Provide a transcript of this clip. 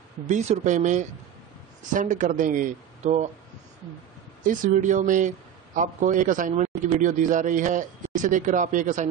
20 रुपये में सेंड कर देंगे। तो इस वीडियो में आपको एक असाइनमेंट की वीडियो दी जा रही है, इसे देखकर आप एक असाइनमेंट।